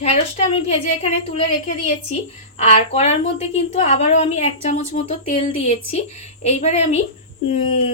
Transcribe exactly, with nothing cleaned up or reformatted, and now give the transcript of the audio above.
ঢ্যাঁড়সটা আমি ভেজে এখানে তুলে রেখে দিয়েছি। আর কড়ার মধ্যে কিন্তু আবারও আমি এক চামচ মতো তেল দিয়েছি। এইবারে আমি।